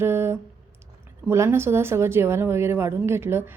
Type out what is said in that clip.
तर मुलांनासुद्धा सगळं जेवण वगैरे वाढून घेतलं.